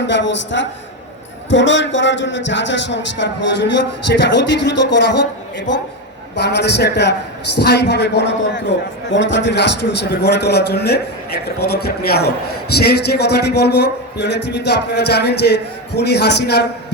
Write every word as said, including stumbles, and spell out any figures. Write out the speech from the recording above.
ব্যবস্থা প্রণয়ন করার জন্য যা যা সংস্কার প্রয়োজনীয় সেটা অতি দ্রুত করা হোক এবং বাংলাদেশে একটা স্থায়ীভাবে গণতন্ত্র, গণতান্ত্রিক রাষ্ট্র হিসেবে গড়ে তোলার জন্য একটা পদক্ষেপ নেওয়া হোক। শেষ যে কথাটি বলবো, প্রিয় নেতৃবৃন্দ, আপনারা জানেন যে খুনি হাসিনার।